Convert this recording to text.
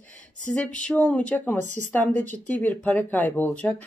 Size bir şey olmayacak ama sistemde ciddi bir para kaybı olacak.